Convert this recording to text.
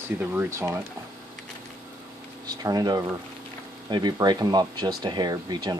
See the roots on it. Just turn it over. Maybe break them up just a hair. Be gentle.